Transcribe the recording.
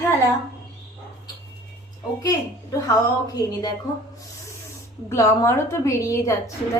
Hello, ওকে, একটু হাওয়াও খেয়ে নি। দেখো গ্লামারও তো বেরিয়ে যাচ্ছে।